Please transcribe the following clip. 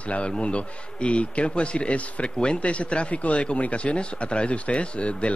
Lado del mundo. ¿Y qué me puede decir? ¿Es frecuente ese tráfico de comunicaciones a través de ustedes, de